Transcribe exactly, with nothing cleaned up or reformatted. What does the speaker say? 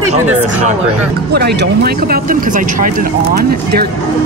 They do this color. What I don't like about them, because I tried it on, they're